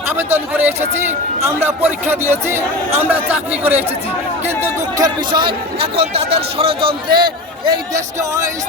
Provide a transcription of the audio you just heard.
আবেদন করে এসেছি, আমরা পরীক্ষা দিয়েছি, আমরা চাকরি করে এসেছি। কিন্তু দুঃখের বিষয়, এখন তাদের ষড়যন্ত্রে এই দেশকে।